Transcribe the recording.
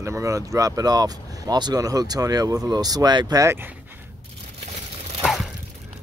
And then we're gonna drop it off. I'm also gonna hook Tony up with a little swag pack.